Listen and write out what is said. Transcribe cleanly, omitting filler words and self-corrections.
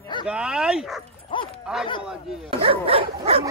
Дай! Ай, молодец!